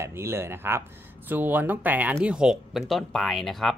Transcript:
บนี้เลยนะครับ ส่วนตั้งแต่อันที่ 6 เป็นต้นไปนะครับ